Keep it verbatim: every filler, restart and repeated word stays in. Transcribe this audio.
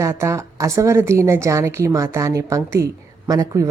అసవరదీన జానకి మాత అనే పంక్తి మనకు.